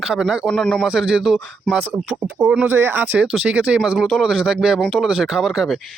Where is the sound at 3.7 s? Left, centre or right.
Centre.